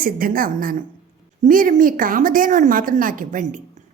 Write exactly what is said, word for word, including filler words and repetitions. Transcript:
సిద్ధంగా ఉన్నాను. మీరు మీ కామధేనువుని మాత్రం నాకు ఇవ్వండి.